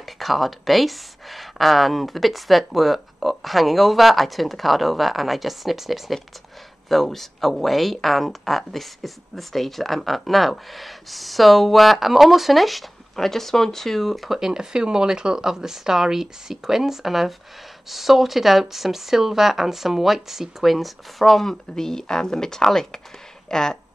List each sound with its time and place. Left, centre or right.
0.0 s speech: centre
6.9 s speech: centre
13.1 s speech: centre
14.4 s speech: centre
21.7 s speech: centre